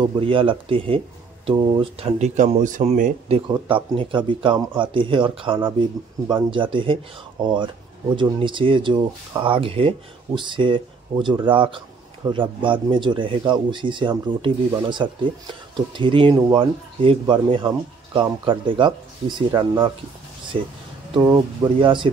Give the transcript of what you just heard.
बढ़िया लगते हैं। तो ठंडी का मौसम में देखो तापने का भी काम आते हैं और खाना भी बन जाते हैं। और वो जो नीचे जो आग है उससे वो जो राख बाद में जो रहेगा उसी से हम रोटी भी बना सकते। तो 3 in 1 एक बार में हम काम कर देगा इसी रन्ना की से। तो बढ़िया से।